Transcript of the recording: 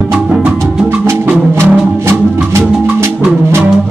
(no speech)